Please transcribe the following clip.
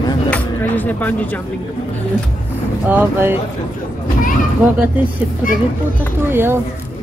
Kažeš da je bungee jumping. Ovaj, Goga, ti si prvi puta tu, jel?